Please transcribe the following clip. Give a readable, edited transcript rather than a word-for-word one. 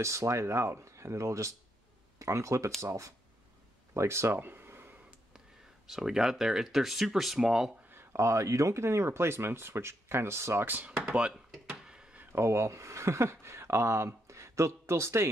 Slide it out and it'll just unclip itself like so. So we got it there. They're super small. You don't get any replacements, which kind of sucks, but oh well. They'll stay